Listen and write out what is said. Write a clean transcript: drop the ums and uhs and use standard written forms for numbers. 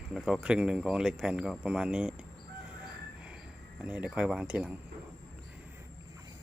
แล้วก็ครึ่งหนึ่งของเหล็กแผ่นก็ประมาณนี้ อันนี้เดี๋ยวค่อยวางทีหลัง